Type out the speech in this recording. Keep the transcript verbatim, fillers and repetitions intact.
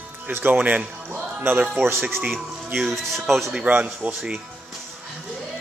Is going in. Another four sixty used, supposedly runs, we'll see.